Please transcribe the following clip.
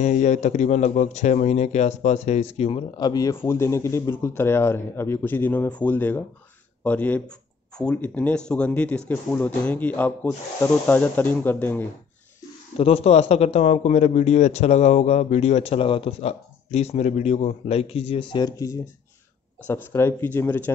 यह तकरीबन लगभग 6 महीने के आसपास है इसकी उम्र। अब ये फूल देने के लिए बिल्कुल तैयार है। अब ये कुछ ही दिनों में फूल देगा और ये फूल इतने सुगंधित इसके फूल होते हैं कि आपको तरोताज़ा तरीन कर देंगे। तो दोस्तों आशा करता हूँ आपको मेरा वीडियो अच्छा लगा होगा। वीडियो अच्छा लगा तो प्लीज़ मेरे वीडियो को लाइक कीजिए, शेयर कीजिए, सब्सक्राइब कीजिए मेरे चैनल।